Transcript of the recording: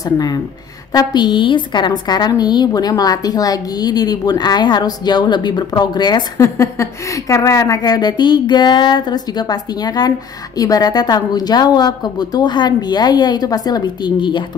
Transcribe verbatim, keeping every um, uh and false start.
Bosenan. Tapi sekarang-sekarang nih Bun melatih lagi diri Bun Ai harus jauh lebih berprogres karena anaknya udah tiga, terus juga pastinya kan ibaratnya tanggung jawab, kebutuhan, biaya itu pasti lebih tinggi ya.